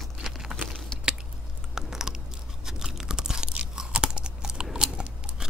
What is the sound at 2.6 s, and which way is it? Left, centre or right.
Crunch, centre.